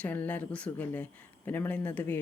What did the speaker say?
എല്ലാവർക്കും സുഖമല്ലേ? അപ്പം നമ്മൾ ഇന്നത്തെ